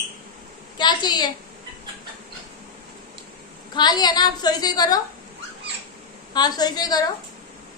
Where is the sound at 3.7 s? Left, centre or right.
Centre.